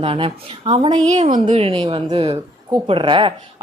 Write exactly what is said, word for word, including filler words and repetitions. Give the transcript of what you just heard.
தானே, அவனையே வந்து நீ வந்து கூப்பிடுற.